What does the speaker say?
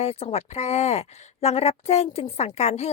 จังหวัดแพร่ หลังรับแจ้งจึงสั่งการให้